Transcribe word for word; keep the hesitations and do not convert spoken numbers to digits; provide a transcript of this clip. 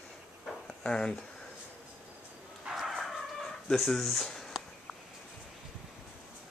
And this is.